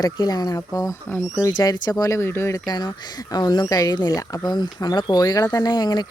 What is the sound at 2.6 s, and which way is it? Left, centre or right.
Speech, left.